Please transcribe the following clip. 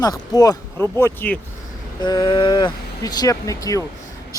По роботі підшипників.